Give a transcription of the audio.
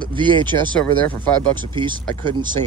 VHS over there for $5 a piece. I couldn't say